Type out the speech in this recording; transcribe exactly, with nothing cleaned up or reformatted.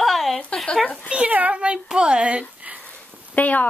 Her feet are on my butt. They are.